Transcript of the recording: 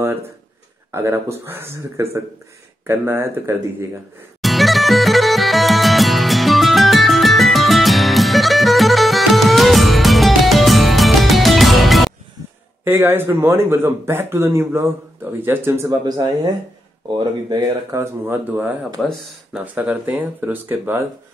अर्थ अगर आपको स्पॉन्सर करना है तो कर दीजिएगा। Hey guys, good morning, welcome back to the new blog. तो अभी जस्ट जिम से वापस आए हैं और अभी बैग रखा, बस मुँह हाथ धोआ है, अब बस नाश्ता करते हैं, फिर उसके बाद।